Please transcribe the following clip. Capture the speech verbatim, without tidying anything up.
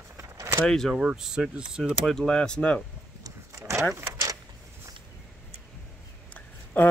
page over as soon as, soon as I played the last note. All right.